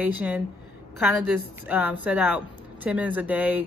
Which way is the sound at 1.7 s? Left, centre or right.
Centre.